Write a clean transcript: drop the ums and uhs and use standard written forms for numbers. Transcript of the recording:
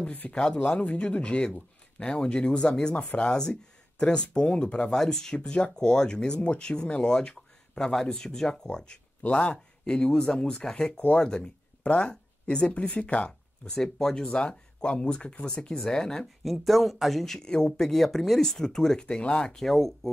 Exemplificado lá no vídeo do Diego, né, onde ele usa a mesma frase, transpondo para vários tipos de acorde, o mesmo motivo melódico para vários tipos de acorde. Lá ele usa a música Recorda-me para exemplificar. Você pode usar com a música que você quiser, né? Então, eu peguei a primeira estrutura que tem lá, que é o